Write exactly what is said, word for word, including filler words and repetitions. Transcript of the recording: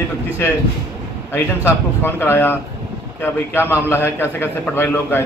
व्यक्ति से आईडीएम साहब को फ़ोन कराया, क्या भाई क्या मामला है, कैसे कैसे पटवारी लोग गए।